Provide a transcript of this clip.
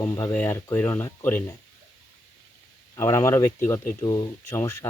এরকমভাবে আর কইরো না, করি না। আবার আমারও ব্যক্তিগত একটু সমস্যা।